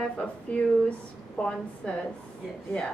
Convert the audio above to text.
Have a few sponsors. Yes. Yeah.